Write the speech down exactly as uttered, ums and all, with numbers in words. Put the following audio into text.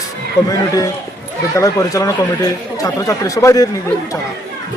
Community, বিদ্যালয় পরিচালনা committee, ছাত্রছাত্রী সবাই নিয়ে চলা।